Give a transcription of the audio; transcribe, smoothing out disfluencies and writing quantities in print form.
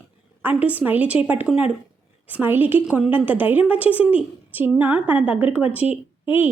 అంటూ స్మైలీ చేయి పట్టుకున్నాడు. స్మైలీకి కొండంత ధైర్యం వచ్చేసింది. చిన్న తన దగ్గరకు వచ్చి, ఏయ్.